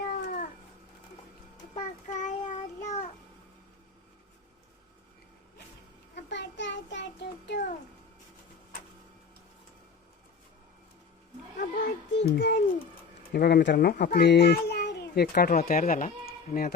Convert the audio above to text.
हे बघा मित्रांनो, आपली एक काठोळा तयार झाला आणि आता.